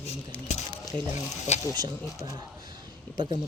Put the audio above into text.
Yung ganun. Kailangan ko pa po siyang ipagamot.